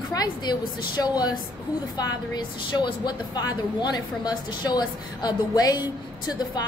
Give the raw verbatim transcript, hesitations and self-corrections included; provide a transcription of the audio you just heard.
Christ did was to show us who the Father is, to show us what the Father wanted from us, to show us uh, the way to the Father.